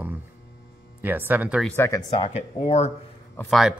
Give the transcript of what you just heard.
Yeah, 7/32 socket or a 5.